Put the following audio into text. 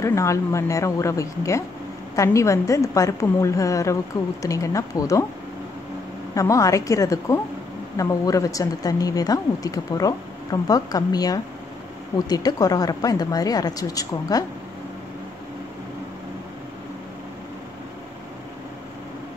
ஒரு 4 மணி நேரம் ஊற வைங்க. தண்ணி வந்து இந்த பருப்பு மூழ்கிற அளவுக்கு ஊற்றுனீங்கன்னா போதும். நம்ம அரைக்கிறதுக்கும் நம்ம ஊற வச்ச அந்த தண்ணியவே தான் ஊற்றிக்க போகிறோம். ரொம்ப கம்மியாக ஊற்றிட்டு கொரகொரப்பாக இந்த மாதிரி அரைச்சி வச்சுக்கோங்க.